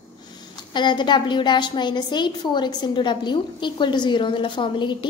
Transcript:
അതായത് w dash minus 8 4x into w equal to 0 എന്നുള്ള ഫോമിൽ കിട്ടി.